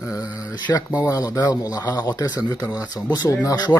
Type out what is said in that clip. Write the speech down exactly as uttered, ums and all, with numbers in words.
شك موالو دال مولها هوتسن وتر واتسون بوصل ناشور.